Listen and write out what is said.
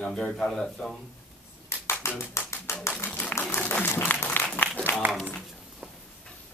I'm very proud of that film.